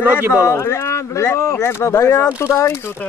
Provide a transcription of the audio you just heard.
Nogi bolą. W lewo. Damian, tutaj.